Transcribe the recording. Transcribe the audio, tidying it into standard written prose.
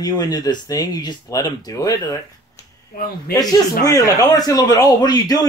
You into this thing, you just let him do it? Like, well, it's just weird. Like, I want to see a little bit, oh, what are you doing?